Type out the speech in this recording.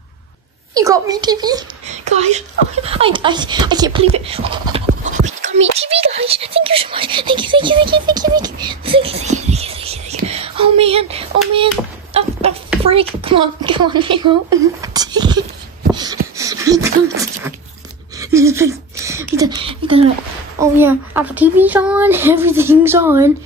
You got me TV? Guys, I can't believe it. You got me TV, guys. Thank you so much. Thank you, thank you, thank you, thank you, thank you. Thank you, thank you, thank you, thank you, thank you. Oh man, oh man. Oh, freak. Come on, come on, hang on. Oh yeah, Apple TV's on, everything's on.